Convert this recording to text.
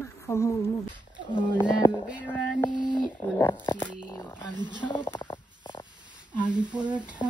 For lamb biryani, अनि यो आलु चप, आलु परोठा।